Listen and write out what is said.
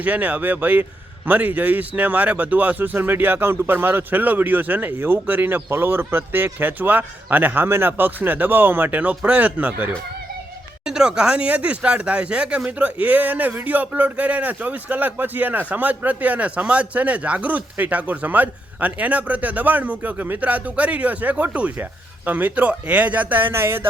છે ને હવે ભાઈ મરી જઈશ ને મારે બધું આ social media account ઉપર મારો છેલ્લો વિડીયો છે ને, એવું કરીને ફોલોવર પ્રત્યે ખેંચવા અને સામેના પક્ષને દબાવવા માટેનો પ્રયત્ન કર્યો. મિત્રો, કહાની એથી સ્ટાર્ટ થાય છે કે મિત્રો, એને વિડીયો અપલોડ કર્યા એના 24 કલાક પછી એના સમાજ પ્રત્યે અને સમાજ છે ને જાગૃત થઈ, ઠાકોર સમાજ, અને એના પ્રત્યે દબાણ મૂક્યો કે મિત્ર, આ તું કરી રહ્યો છે એ ખોટું છે. તો મિત્રો, એ જ હતા એના એ.